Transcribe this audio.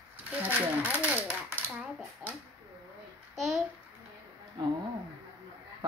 Hết chưa? Cái lựa cái để đi. Ồ.